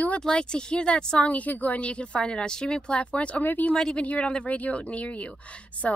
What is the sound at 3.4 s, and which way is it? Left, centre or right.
Speech, left.